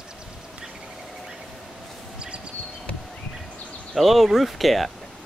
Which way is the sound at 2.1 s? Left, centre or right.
Right.